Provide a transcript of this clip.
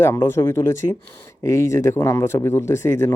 আমরাও ছবি তুলেছি। এই যে দেখুন আমরা ছবি তুলতেছি। এই যে।